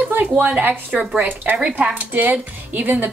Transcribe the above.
Like one extra brick. Every pack did, even the